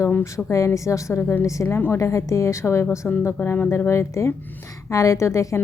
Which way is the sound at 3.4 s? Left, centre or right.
Left.